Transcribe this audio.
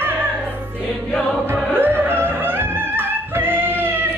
In your word. Please.